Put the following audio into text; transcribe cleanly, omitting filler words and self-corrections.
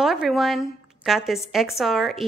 Hello everyone, got this XREI